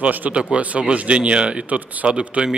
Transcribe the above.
Что такое освобождение, и тот саду, кто имеет